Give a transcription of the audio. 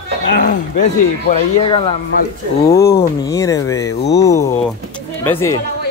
Ah, Bessy, por ahí llega la mal. Mire, ve. Bessy.